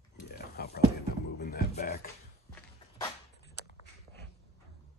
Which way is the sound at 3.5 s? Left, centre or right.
Left.